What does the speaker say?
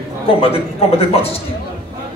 Kommentit matsista.